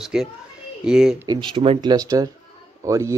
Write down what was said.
उसके। ये instrument cluster और ये।